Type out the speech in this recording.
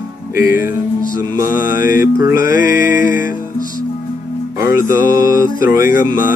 Is my place, although throwing a my.